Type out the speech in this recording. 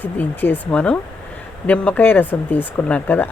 దించేసి మనం నిమ్మకాయ రసం తీసుకున్నాం కదా.